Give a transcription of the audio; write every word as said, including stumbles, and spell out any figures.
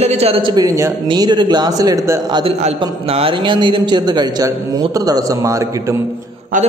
വെള്ളരി ചതച്ച് പിഴിഞ്ഞ് നീരൊരു ഗ്ലാസ്സിലെടുത്ത് അതിൽ അല്പം നാരങ്ങാ നീരും ചേർത്ത് കഴിച്ചാൽ മൂത്രതടസ്സം മാറിക്കിട്ടും.